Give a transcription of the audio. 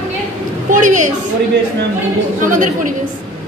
পরিবেশ। পরিবেশ ম্যাম। আমাদের পরিবেশ।